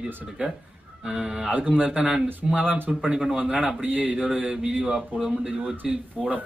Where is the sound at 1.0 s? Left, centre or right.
Centre.